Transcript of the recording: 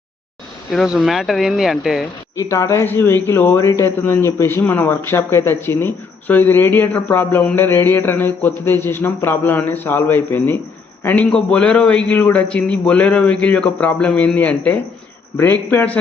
ఈరోజు మ్యాటర్ ఏంది అంటే, ఈ టాటా ఏస్ vehicle over heat అవుతుందని చెప్పేసి మన వర్క్షాప్కి అయితే వచ్చింది. సో ఇది రేడియేటర్ ప్రాబ్లం ఉండే, రేడియేటర్ అనేది కొత్తది చేసినాం, ప్రాబ్లం అనేది సాల్వ్ అయిపోయింది. అండ్ ఇంకో బొలెరో వెహికల్ కూడా వచ్చింది. బొలెరో వెహికల్ యొక్క ప్రాబ్లం ఏంది అంటే బ్రేక్ ప్యాడ్స్.